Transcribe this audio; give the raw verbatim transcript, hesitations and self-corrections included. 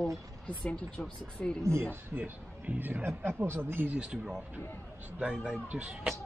Percentage of succeeding. Yes, yes. Easier. Apples are the easiest to graft. They, they just.